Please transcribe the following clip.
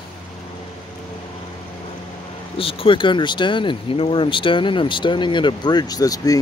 This is quick understanding. You know where I'm standing? I'm standing at a bridge that's being